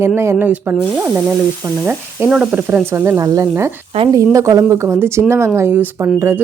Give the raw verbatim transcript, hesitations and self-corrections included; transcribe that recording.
என்ன எண்ணெய் யூஸ் பண்ணுவீங்களோ அந்த எண்ணெயில் யூஸ் பண்ணுங்கள். என்னோடய ப்ரிஃபரன்ஸ் வந்து நல்லெண்ணெய். அண்ட் இந்த குழம்புக்கு வந்து சின்ன வெங்காயம் யூஸ் பண்ணுறது.